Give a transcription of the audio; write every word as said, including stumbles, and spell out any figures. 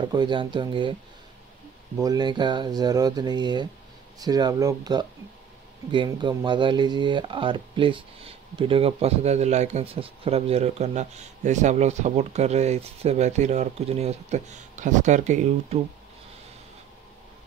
कोई जानते होंगे, बोलने का ज़रूरत नहीं है। सिर्फ आप लोग गेम का मज़ा लीजिए और प्लीज़ वीडियो का पसंद आए तो like and subscribe जरूर करना। जैसे आप लोग सपोर्ट कर रहे हैं इससे बेहतर और कुछ नहीं हो सकता, खास करके यूट्यूब।